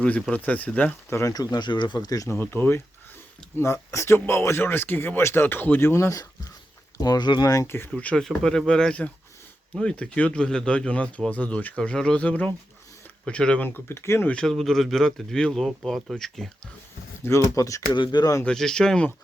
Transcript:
Друзі, процес іде. Таранчук наш вже фактично готовий. На Стьоба ось вже скільки, бачите, відходів у нас. О, жирненьких тут щось перебереться. Ну і такі от виглядають у нас два задочка. Вже розібрав. Почеревинку підкинув і зараз буду розбирати дві лопаточки. Дві лопаточки розбираємо, зачищаємо.